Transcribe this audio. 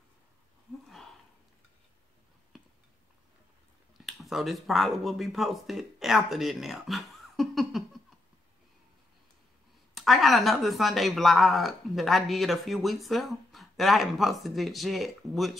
So this probably will be posted after that now. I got another Sunday vlog that I did a few weeks ago that I haven't posted it yet, which